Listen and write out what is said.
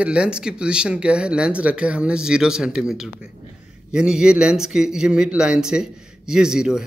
Lens की position क्या है, लेंस रखा है हमने 0 सेंटीमीटर पे, यानी ये लेंस के ये मिड लाइन से ये 0 है।